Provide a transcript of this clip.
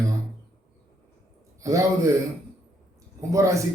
அதாவது கும்பராசி.